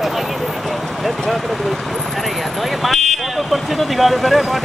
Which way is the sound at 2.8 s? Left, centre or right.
Centre.